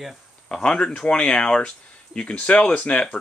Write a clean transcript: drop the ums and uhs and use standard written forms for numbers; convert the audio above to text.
Yeah. 120 hours. You can sell this net for